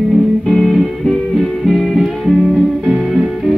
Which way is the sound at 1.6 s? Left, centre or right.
Centre.